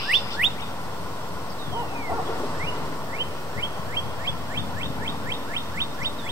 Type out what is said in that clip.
(no speech)